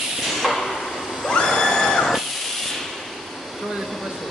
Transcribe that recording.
Show the super.